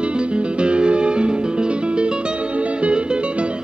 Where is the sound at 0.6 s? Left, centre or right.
Right.